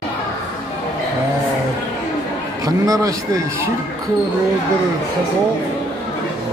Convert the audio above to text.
당나라 시대 실크로드를 타고.